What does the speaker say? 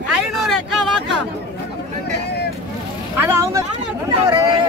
500 அக்கா வாக்கா. அது அவங்க.